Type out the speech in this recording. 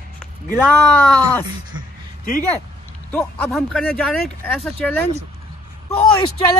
गिलास, ठीक है। तो अब हम करने जा रहे हैं एक ऐसा चैलेंज। तो इस चैलेंज।